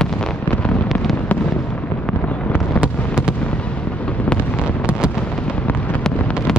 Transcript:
(no speech)